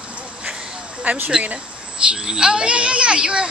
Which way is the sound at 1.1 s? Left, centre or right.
Right.